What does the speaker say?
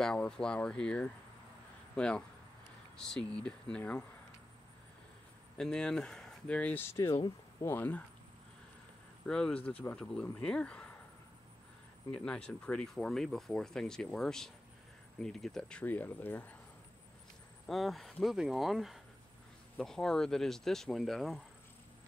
Flower here. Well, seed now. And then there is still one rose that's about to bloom here and get nice and pretty for me before things get worse. I need to get that tree out of there. Moving on, the horror that is this window.